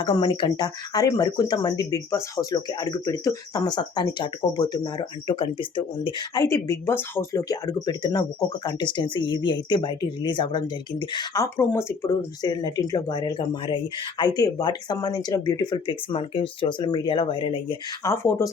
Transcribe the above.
నాగమణికంఠ, అరే మరికొంతమంది big boss హౌస్లోకి అడుగు పెడుతూ తమ సత్తాని చాటుకోబోతున్నారు అంటూ కనిపిస్తూ ఉంది. అయితే బిగ్ బాస్ హౌస్లోకి అడుగు పెడుతున్న ఒక్కొక్క కంటెస్టెంట్స్ ఏవి అయితే బయటికి రిలీజ్ అవ్వడం జరిగింది. ఆ ప్రోమోస్ ఇప్పుడు నెట్టింట్లో వైరల్గా మారాయి. అయితే వాటికి సంబంధించిన బ్యూటిఫుల్ పిక్స్ మనకి సోషల్ మీడియాలో వైరల్ అయ్యాయి. ఆ ఫొటోస్.